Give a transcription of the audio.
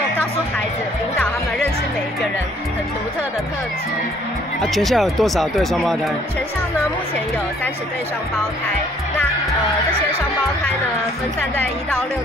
告诉孩子，引导他们认识每一个人很独特的特质。啊，全校有多少对双胞胎？全校呢，目前有30对双胞胎。那这些双胞胎呢，分散在1到6。